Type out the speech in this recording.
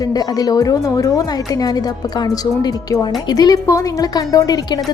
അതിൽ ഓരോന്നോരോന്നായിട്ട് ഞാനിതപ്പോൾ കാണിച്ചുകൊണ്ടിരിക്കുവാണ്. ഇതിലിപ്പോൾ നിങ്ങൾ കണ്ടുകൊണ്ടിരിക്കുന്നത്.